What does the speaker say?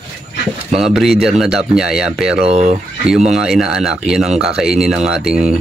Mga breeder na Daphnia yan, pero yung mga inaanak, yun ang kakainin ng ating